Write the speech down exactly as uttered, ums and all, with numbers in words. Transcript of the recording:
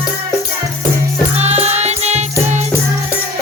Nanak.